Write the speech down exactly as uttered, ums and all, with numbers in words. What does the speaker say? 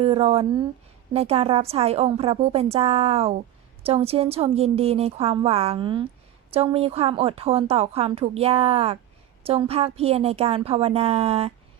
รือร้นในการรับใช้องค์พระผู้เป็นเจ้า จงชื่นชมยินดีในความหวัง จงมีความอดทนต่อความทุกข์ยาก จงพากเพียรในการภาวนา